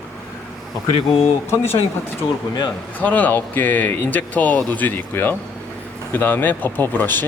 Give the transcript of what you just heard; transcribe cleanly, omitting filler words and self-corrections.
그리고 conditioning 파트 쪽으로 보면 39개 injector 노즐이 있고요. 그 다음에 buffer brush.